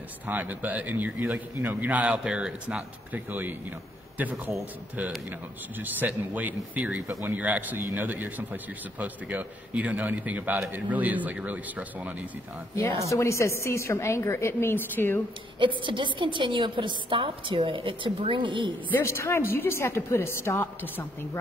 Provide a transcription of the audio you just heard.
Time, but and you're like, you know, you're not out there. It's not particularly, you know, difficult to, you know, just sit and wait in theory, but when you're actually, you know that you're someplace you're supposed to go, you don't know anything about it. It really is like a really stressful and uneasy time. Yeah. So when he says cease from anger, it means to? It's to discontinue and put a stop to it, to bring ease. There's times you just have to put a stop to something, right?